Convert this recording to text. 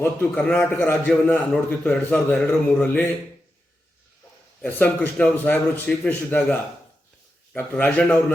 ಅವತ್ತು ಕರ್ನಾಟಕ ರಾಜ್ಯವನ್ನು ನೋಡ್ತಿತ್ತು. 2002-3ರಲ್ಲಿ ಎಸ್.ಎಂ. ಕೃಷ್ಣ ಅವರು ಸಾಹೇಬರು ಚೀಫ್ ಮಿನಿಸ್ಟರ್ ಇದ್ದಾಗ ಡಾಕ್ಟರ್ ರಾಜಣ್ಣ ಅವ್ರನ್ನ.